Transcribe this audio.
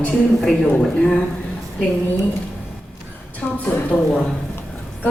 ชื่นประโยชน์นะคะเพลงนี้ ชอบส่วนตัว